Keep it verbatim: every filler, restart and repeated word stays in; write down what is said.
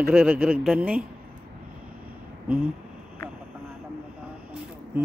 Nagreregreg dan eh. Mm.